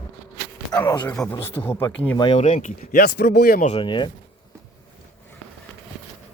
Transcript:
A może po prostu chłopaki nie mają ręki. Ja spróbuję, może nie?